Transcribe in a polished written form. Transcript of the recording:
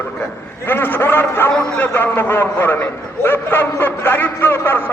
যিনি সোনার চামচ দিয়ে জন্মগ্রহণ করেনি, অত্যন্ত দারিদ্রতার।